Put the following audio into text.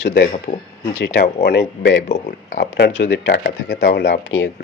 দেখাবো যেটা অনেক ব্যয়বহুল। আপনার যদি টাকা থাকে তাহলে আপনি এগুলো।